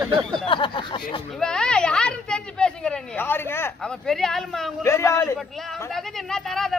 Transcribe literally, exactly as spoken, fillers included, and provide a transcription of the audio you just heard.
இவன் யாருன்னு தெரிஞ்சு பேசுங்கிற நீ? யாருங்க? அவன் பெரிய ஆளுமா அவங்க. பெரிய ஆளு. அவன் தகுதி என்ன தராத.